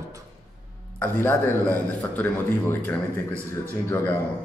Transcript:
Al di là del fattore emotivo che chiaramente in queste situazioni gioca